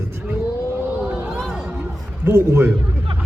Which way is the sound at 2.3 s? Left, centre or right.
Right.